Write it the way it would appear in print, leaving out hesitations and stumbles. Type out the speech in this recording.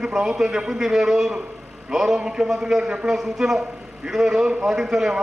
ప్రభుత్వం చెప్పింది 20 రోజులు, గౌరవ ముఖ్యమంత్రి గారు చెప్పిన సూచన 20 రోజులు పాటించలేమా?